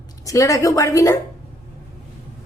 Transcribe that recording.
ছেলেরা কেউ পারবি না?